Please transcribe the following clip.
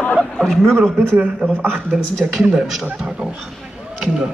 Und ich möge doch bitte darauf achten, denn es sind ja Kinder im Stadtpark auch. Kinder.